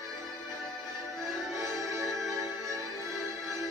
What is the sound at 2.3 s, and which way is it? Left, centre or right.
Music, right.